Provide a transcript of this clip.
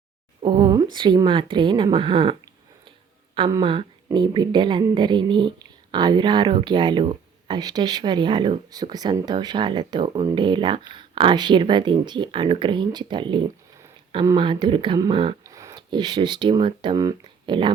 ఓం శ్రీమాత్రే నమః. అమ్మ, నీ బిడ్డలందరినీ ఆయురారోగ్యాలు, అష్టైశ్వర్యాలు, సుఖ సంతోషాలతో ఉండేలా ఆశీర్వదించి అనుగ్రహించు తల్లి. అమ్మ దుర్గమ్మ, ఈ సృష్టి మొత్తం ఎలా